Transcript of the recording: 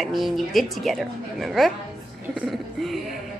Me and you did together, remember?